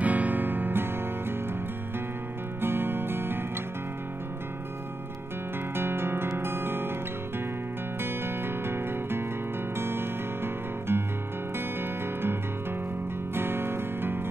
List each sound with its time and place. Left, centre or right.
0.0 s music: right
2.6 s music: right
5.8 s music: right
8.0 s music: right